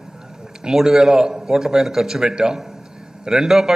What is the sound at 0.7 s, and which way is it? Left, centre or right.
A man's voice, centre.